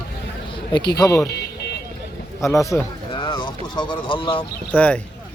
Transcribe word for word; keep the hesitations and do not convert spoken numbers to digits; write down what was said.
এ কি খবর, ভালো আছো? হ্যাঁ, রক্ত সহকারে ধরলাম। তাই।